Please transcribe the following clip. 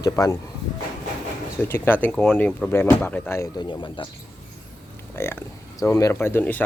Japan. So check natin kung ano yung problema, bakit ayaw doon yung umandar. Ayan. So meron pa doon isa.